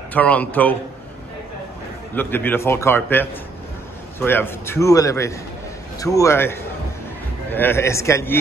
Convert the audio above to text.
Toronto. Look, the beautiful carpet. So we have two elevators, two escaliers.